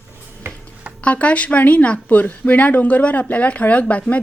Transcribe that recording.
आकाशवाणी नागपूर. वीणा डोंगरवार आपल्याला ठळक बातम्या.